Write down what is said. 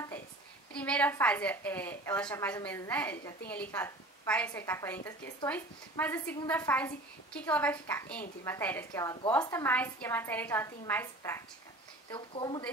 Matérias. Primeira fase, ela já mais ou menos, né, já tem ali que ela vai acertar 40 questões, mas a segunda fase, o que que ela vai ficar? Entre matérias que ela gosta mais e a matéria que ela tem mais prática. Então, como